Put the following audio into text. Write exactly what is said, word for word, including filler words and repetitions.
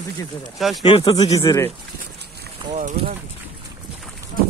Yırtıcı giziri. Ay, bu nədir?